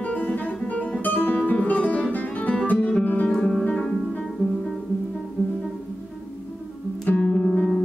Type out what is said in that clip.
(no speech)